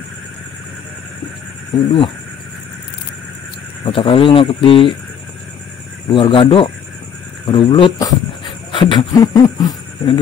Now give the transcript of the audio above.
Waduh. Kotak kali nyangkut di luar gado, gado belut. Aduh.